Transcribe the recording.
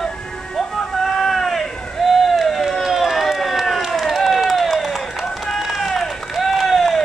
One more time!